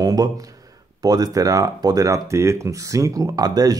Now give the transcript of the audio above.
Bomba poderá ter com 5 a 10